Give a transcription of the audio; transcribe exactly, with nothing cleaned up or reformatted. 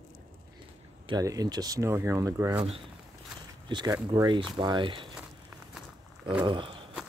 Got an inch of snow here on the ground. Just got grazed by uh,